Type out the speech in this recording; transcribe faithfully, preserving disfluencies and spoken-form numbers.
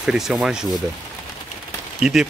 Ofereceu uma ajuda. E depois.